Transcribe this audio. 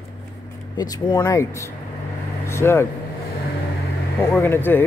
It's worn out. So what we're going to do